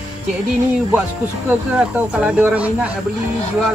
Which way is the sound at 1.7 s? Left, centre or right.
Centre.